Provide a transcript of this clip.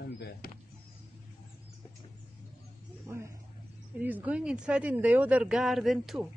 It is going inside in the other garden too.